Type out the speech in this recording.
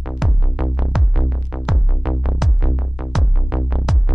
(no speech)